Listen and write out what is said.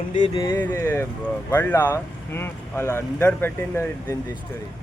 ఉంది వరల్డ్ వాళ్ళందరు పెట్టిన దీని హిస్టరీ.